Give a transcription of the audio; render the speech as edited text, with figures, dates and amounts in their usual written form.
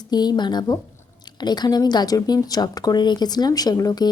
দিয়েই বানাবো। আর এখানে আমি গাজর বিনস চপড করে রেখেছিলাম, সেগুলোকে।